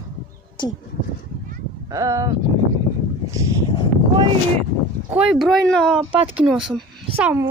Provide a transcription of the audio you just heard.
Ти. Кој број на патки носам? Само.